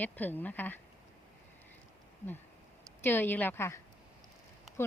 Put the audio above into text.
ห็ดผึ่งนะคะ น่ะ เจออีกแล้วค่ะ